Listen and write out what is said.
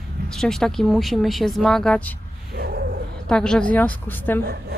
Z czymś takim musimy się zmagać. Także w związku z tym